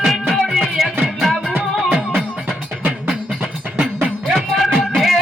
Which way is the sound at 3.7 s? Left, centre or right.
Centre.